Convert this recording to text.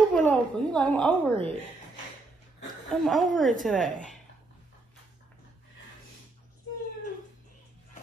Super local. You like, I'm over it. I'm over it today.